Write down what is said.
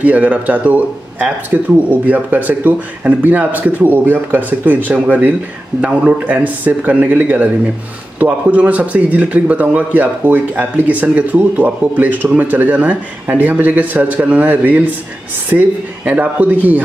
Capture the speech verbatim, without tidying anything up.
अगर आप चाहते हो ऐप्स के थ्रू वो भी आप कर सकते हो एंड बिना ऐप्स के थ्रू वो भी आप कर सकते हो इंस्टाग्राम का reel download and save करने के लिए गैलरी में। तो आपको जो मैं सबसे इजीली ट्रिक बताऊंगा कि आपको एक एप्लीकेशन के थ्रू, तो आपको प्ले स्टोर में चले जाना है एंड यहाँ पे जाकर सर्च कर लेना है reels save and आपको देखिए।